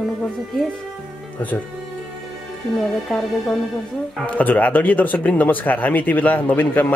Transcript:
गर्नुपर्छ केस। हजुर। तिनीहरूलाई कारबाही गर्नुपर्छ। हजुर, आदरणीय दर्शकवृन्द नमस्कार। हामी यति बेला नवीन ग्राममा।